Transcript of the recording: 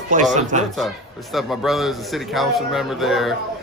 Place sometimes. It's real tough. It's tough. My brother is a city council member there.